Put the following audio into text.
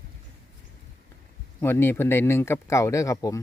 งวดนี้เพิ่นได้1กับ9เด้อครับผม